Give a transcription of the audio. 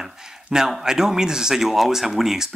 Now, I don't mean this to say you'll always have winning experiences.